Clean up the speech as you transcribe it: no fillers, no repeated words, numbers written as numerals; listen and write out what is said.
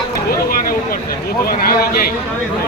બુધવારે ઉપર છે, બુધવારે આવી જાય.